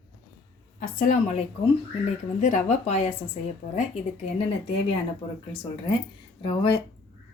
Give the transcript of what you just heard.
அஸ்ஸலாமு அலைக்கும். இன்றைக்கி வந்து ரவை பாயாசம் செய்ய போகிறேன். இதுக்கு என்னென்ன தேவையான பொருட்கள் சொல்கிறேன். ரவை.